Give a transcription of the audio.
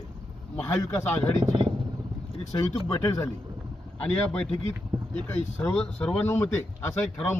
महाविकास आघाडीची एक संयुक्त बैठक झाली आणि या बैठकीत एक सर्वानुमते असा एक ठराव.